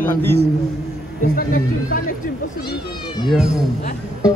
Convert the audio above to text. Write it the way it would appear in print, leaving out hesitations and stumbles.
Man, please. Stand next to him, stand next to him, possibly. Yeah, man.